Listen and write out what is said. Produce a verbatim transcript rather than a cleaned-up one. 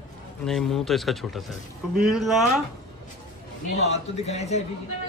नहीं, मुंह तो इसका छोटा सा है। कबीर ला। हाथ तो दिखाए थे।